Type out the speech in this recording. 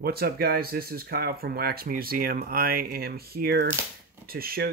What's up, guys? This is Kyle from Wax Museum. I am here to show